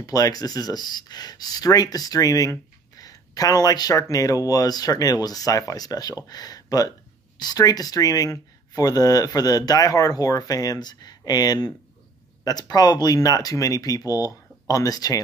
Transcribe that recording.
Plex. This is a straight to streaming, kind of like Sharknado was. Sharknado was a sci-fi special, but straight to streaming for the die-hard horror fans, and that's probably not too many people on this channel.